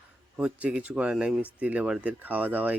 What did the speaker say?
হচ্ছে, কিছু করার নাই, মিস্ত্রি লেবারদের খাওয়া দাওয়া।